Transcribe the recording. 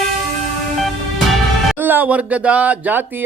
ಎಲ್ಲ ವರ್ಗದ ಜಾತಿಯ.